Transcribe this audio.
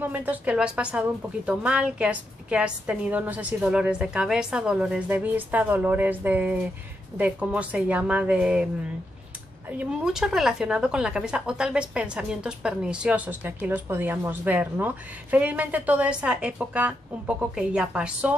Momentos que lo has pasado un poquito mal, que has tenido, no sé si dolores de cabeza, dolores de vista, dolores de ¿cómo se llama? De mucho relacionado con la cabeza o tal vez pensamientos perniciosos que aquí los podíamos ver, ¿no? Felizmente toda esa época un poco que ya pasó.